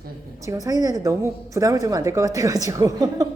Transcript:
지금 상임위한테 너무 부담을 주면 안 될 것 같아가지고.